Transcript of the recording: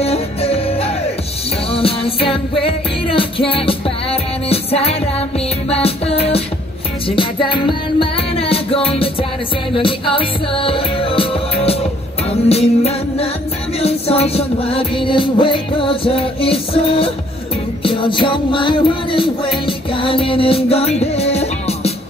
넌 항상 왜 이렇게 오빠라는 사람이 많아? 지나다 말만 하고 왜 다른 설명이 없어? 언니 만난다면서 전화기는 왜 꺼져 있어? 웃겨 정말. 화는 왜 네가 내는 건데?